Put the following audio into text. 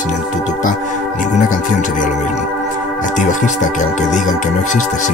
Sin el tutupá, ninguna canción sería lo mismo. A ti, bajista, que aunque digan que no existes,